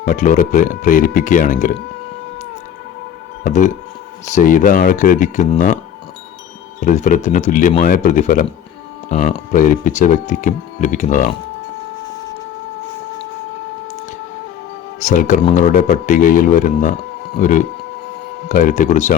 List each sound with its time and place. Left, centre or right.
0.0 s speech: left
3.4 s speech: left
15.0 s speech: left